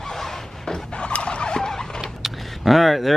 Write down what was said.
All right, there.